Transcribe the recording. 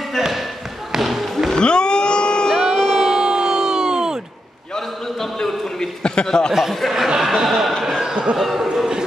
Blod! Ja, det sprutar blod från mitt.